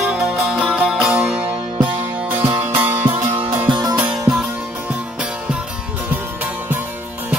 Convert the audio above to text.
(no speech)